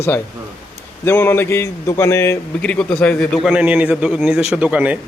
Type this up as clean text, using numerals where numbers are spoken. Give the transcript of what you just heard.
চায়, যেমন অনেকেই দোকানে বিক্রি করতে চায়, যে দোকানে নিয়ে নিজস্ব দোকানে।